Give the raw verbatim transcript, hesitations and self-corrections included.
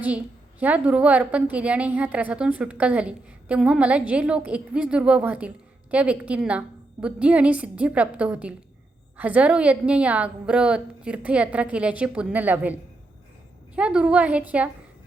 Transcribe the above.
माझी ह्या दुर्वा अर्पण केल्याने ह्या त्रासातून सुटका झाली, तेव्हा मला जे लोक एकवीस दुर्वा वाहतील त्या व्यक्तींना बुद्धी आणि सिद्धी प्राप्त होतील. हजारो यज्ञयाग, व्रत, तीर्थयात्रा केल्याचे पुण्य लाभेल. ह्या दुर्वा आहेत ह्या.